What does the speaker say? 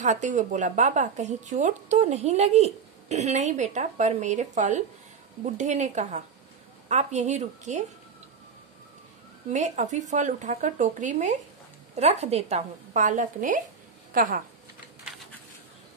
खाते हुए बोला, बाबा कहीं चोट तो नहीं लगी? नहीं बेटा, पर मेरे फल, बुढ़े ने कहा। आप यहीं रुकिए, मैं अभी फल उठाकर टोकरी में रख देता हूँ, बालक ने कहा।